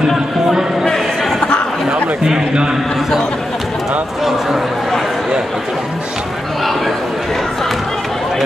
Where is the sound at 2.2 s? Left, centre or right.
Centre.